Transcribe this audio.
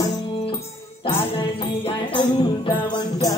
தரணி அடந்தவன்.